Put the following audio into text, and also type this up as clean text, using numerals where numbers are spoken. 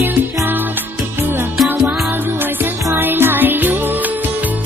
ยงพราวเพื่อพาวาวด้วยแสงไฟไหลยุง